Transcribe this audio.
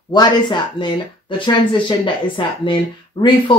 What is happening, the transition that is happening, refocus.